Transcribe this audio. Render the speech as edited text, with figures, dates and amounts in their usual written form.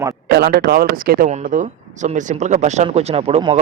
ఎలాంటి travel risk అయితే ఉండదు. సో మీరు సింపుల్గా బస్ స్టాండ్కి వచ్చినప్పుడు.